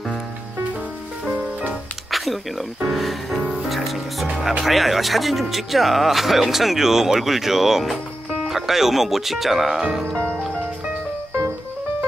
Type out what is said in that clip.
아이고, 이놈 잘생겼어. 아, 봐야 사진 좀 찍자. 영상 좀, 얼굴 좀. 가까이 오면 못 찍잖아.